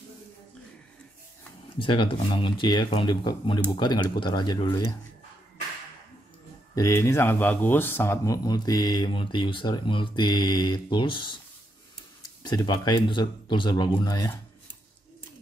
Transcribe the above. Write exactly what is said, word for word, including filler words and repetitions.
Bisa untuk kantong kunci ya, kalau mau dibuka, mau dibuka tinggal diputar aja dulu ya. Jadi ini sangat bagus, sangat multi multi user, multi tools, bisa dipakai untuk tools serbaguna ya.